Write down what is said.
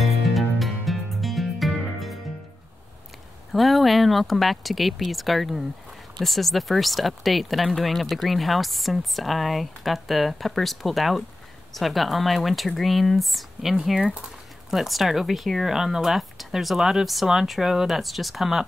Hello and welcome back to Gapey's Garden. This is the first update that I'm doing of the greenhouse since I got the peppers pulled out. So I've got all my winter greens in here. Let's start over here on the left. There's a lot of cilantro that's just come up.